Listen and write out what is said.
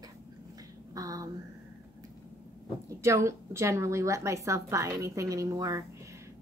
I don't generally let myself buy anything anymore.